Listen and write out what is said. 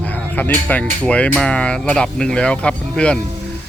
คันนี้แต่งสวยมาระดับหนึ่งแล้วครับเพื่อนๆ